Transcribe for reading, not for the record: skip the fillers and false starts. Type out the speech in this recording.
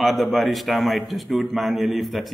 Or the barista might just do it manually if that's